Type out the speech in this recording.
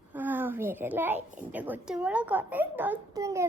ആ, വിരലായി. എന്റെ കൊച്ചുമോളെ കുറേ ദിവസം.